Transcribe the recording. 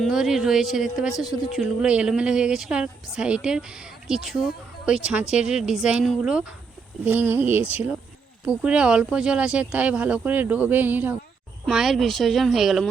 সুন্দরই রয়েছে, দেখতে পাচ্ছ। শুধু চুলগুলো এলোমেলো হয়ে গেছিলো আর সাইডের কিছু ওই ছাঁচের ডিজাইনগুলো ভেঙে গিয়েছিল। পুকুরে অল্প জল আছে, তাই ভালো করে ডোবে নি। মায়ের বিসর্জন হয়ে গেল।